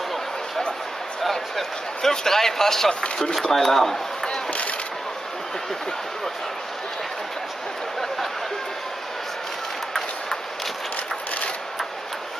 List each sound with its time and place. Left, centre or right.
1.3 s a man's voice: centre
4.5 s speech: left